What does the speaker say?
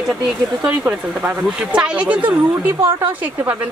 এটা দিয়ে কিন্তু তৈরি করে ফেলতে পারবেন। চাইলে কিন্তু রুটি পরোটাও শিখতে পারবেন।